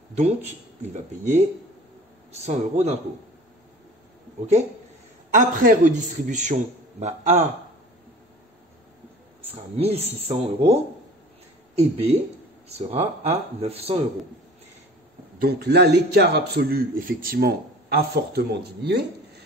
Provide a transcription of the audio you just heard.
Donc, il va payer 100 euros d'impôt. Ok? Après redistribution, A sera 1600 euros et B sera à 900 euros. Donc là, l'écart absolu, effectivement, a fortement diminué.